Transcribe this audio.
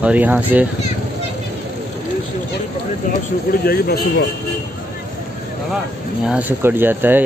और यहाँ से शिवखोड़ी जाएगी बस सुबह, यहाँ से कट जाता है।